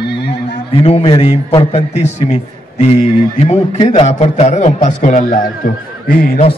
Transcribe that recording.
Di numeri importantissimi di mucche da portare da un pascolo all'altro. I nostri